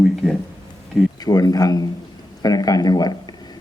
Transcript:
มีเกียรติที่ชวนทาง คณะการจังหวัด